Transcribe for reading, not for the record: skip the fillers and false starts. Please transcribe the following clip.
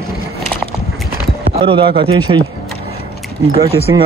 دا کته شي ګټه څنګه.